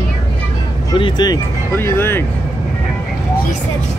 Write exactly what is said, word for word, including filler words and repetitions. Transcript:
What do you think? What do you think? He said.